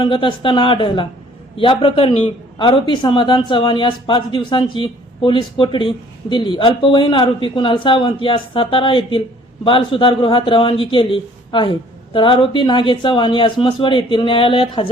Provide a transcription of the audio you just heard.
रंगत असताना आढळला. या प्रकरणी आरोपी समाधान चव्हाण यास 5 दिवसांची पोलीस कोठडी दिली. अल्पवयीन आरोपी कुणाल सावंत यास सातारा येथील बालसुधारगृहात रवानगी केली आहे. तर आरोपी नागेश चव्हाण यास म्हसवड येथील न्यायालयात हजर.